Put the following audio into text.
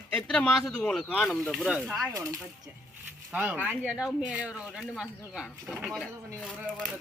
எத்தனை மாசத்துக்கு உங்களுக்கு காணும் இந்த புறா? காயணும் பச்சை. காயணும். காஞ்சாண்டா உண்மையிலே ஒரு 2 மாசத்துக்கு காணும். மாசத்துக்கு நீங்க விறகு.